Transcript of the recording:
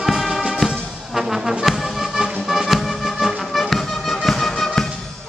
(no speech)